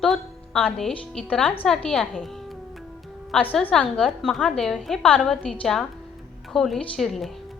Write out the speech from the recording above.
तो आदेश इतरांसाठी आहे. असं सांगत महादेव हे पार्वतीच्या खोलीत शिरले.